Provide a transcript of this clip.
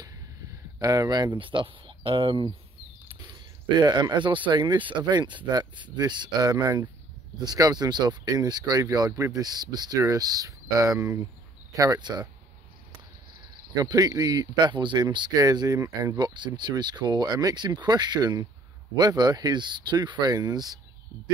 Random stuff. But yeah, as I was saying, this event that this man discovers himself in this graveyard with this mysterious character completely baffles him, scares him, and rocks him to his core, and makes him question whether his two friends